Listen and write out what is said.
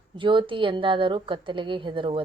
ಜ್ಯೋತಿ ಎಂದಾದರೂ ಕತ್ತಲೆಗೆ ಹೆದರುವುದಿಲ್ಲ.